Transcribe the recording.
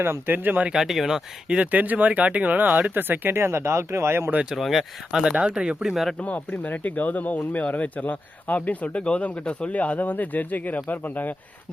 நம்ம தெரிஞ்ச மாதிரி காட்டிக்க வேணாம். இதை தெரிஞ்ச மாதிரி காட்டிக்கணும்னா அடுத்த செகண்டே அந்த டாக்டரையும் வாய மூட வச்சிருவாங்க. அந்த டாக்டரை எப்படி மிரட்டணுமோ அப்படி மிரட்டி கௌதமா உண்மையை வர வச்சிடலாம் அப்படின்னு சொல்லிட்டு கௌதம் கிட்ட சொல்லி அதை வந்து ஜட்ஜுக்கு ரெஃபர் பண்ணுறாங்க.